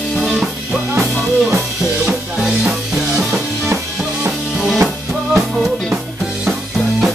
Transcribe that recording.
Oh, whoa, oh, stay with that don't go. Whoa, oh, whoa, oh, baby, please don't shut the